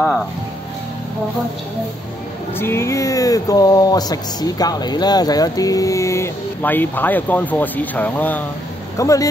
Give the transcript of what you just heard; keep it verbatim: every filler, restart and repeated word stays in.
至於個食肆隔離咧，就有啲例牌嘅乾貨市場啦。咁啊呢。